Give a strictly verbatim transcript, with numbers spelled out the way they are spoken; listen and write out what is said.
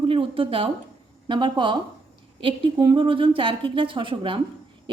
উত্তর দাও। নাম্বার ক, একটি কুমড়োর ওজন চার কিগ্রা ছশো গ্রাম।